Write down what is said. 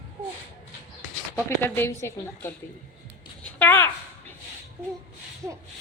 પપ્પી કરી દેવી છે કે નથી કરી દેવી?